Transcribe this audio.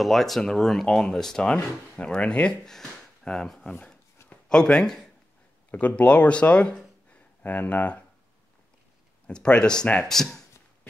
The lights in the room on this time that we're in here. I'm hoping a good blow or so, and let's pray this snaps.